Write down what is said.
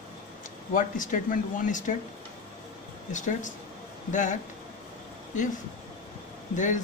What statement 1 states that if there is